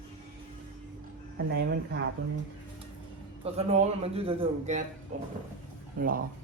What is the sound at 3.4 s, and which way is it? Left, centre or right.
Speech, centre.